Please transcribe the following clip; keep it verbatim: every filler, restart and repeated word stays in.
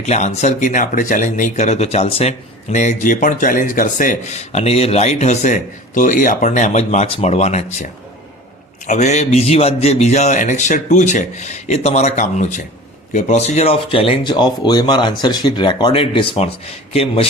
એટલે આન્સર કીને આપણે ચેલેન્જ નહીં કરે તો ચાલશે ને જે પણ ચેલેન્જ કરશે અને એ રાઈટ હશે તો એ આપણને એમ જ માર્ક્સ મળવાના જ છે. હવે બીજી વાત, જે બીજા એનેક્સર ટુ છે એ તમારા કામનું છે કે procedure of challenge of O M R answer sheet recorded response કે.